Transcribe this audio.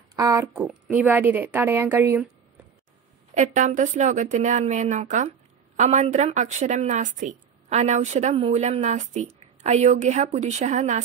ആർക്കു നിവാര്യത തടയാൻ കഴിയും? എട്ടാമത്തെ ശ്ലോകത്തിന്റെ അന്വയം നോക്കാം. അമന്ത്രം അക്ഷരം നാസ്തി, അനൗഷധം മൂലം നാസ്തി, അയോഗ്യഃ പുരുഷഃ.